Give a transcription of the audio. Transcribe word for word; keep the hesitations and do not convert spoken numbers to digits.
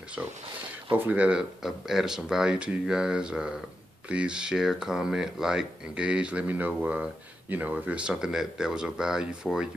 So hopefully that uh, added some value to you guys. Uh, please share, comment, like, engage. Let me know, uh, you know, if there's something that, that was of value for you.